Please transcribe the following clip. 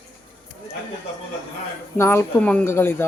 ನಾಲ್ಕು ಮಂಗಗಳಿದಾವೆ.